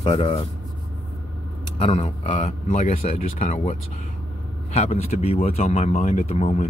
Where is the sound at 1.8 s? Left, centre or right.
Left.